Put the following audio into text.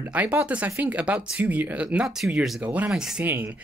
I bought this, I think, about 2 years, not 2 years ago. What am I saying?